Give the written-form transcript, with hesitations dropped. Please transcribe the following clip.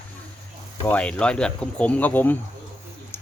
ก้อยร้อยเลือดขมๆครับผม